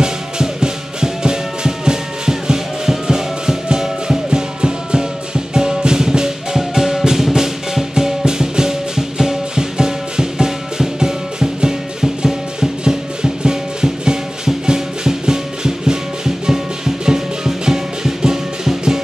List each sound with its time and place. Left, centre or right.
0.0 s music: centre